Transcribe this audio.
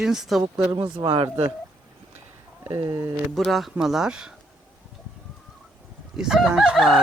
Cins tavuklarımız vardı. Brahmalar, ispenç vardı.